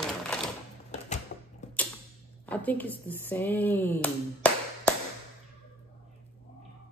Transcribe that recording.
I think it's the same.